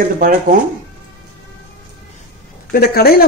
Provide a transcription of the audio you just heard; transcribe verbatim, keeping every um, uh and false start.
பழக்கம். இப்போ இந்த கடையில்.